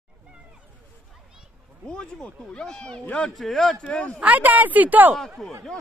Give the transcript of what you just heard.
Uđimo tu, još mu uđi. Jače, jače, Ensi. Ajde, Ensi, to! Tako je.